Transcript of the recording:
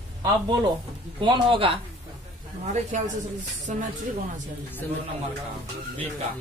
अब बोलो कौन होगा? हमारे ख्याल से सिमेट्रिक होना चाहिए। नंबर का बी का।